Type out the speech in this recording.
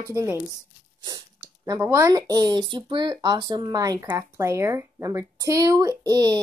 To the names. Number 1 is Super Awesome Minecraft Player. Number 2 is